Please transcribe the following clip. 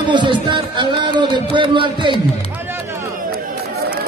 Vamos a estar al lado del pueblo alteño.